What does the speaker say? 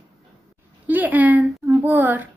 لأن مبور.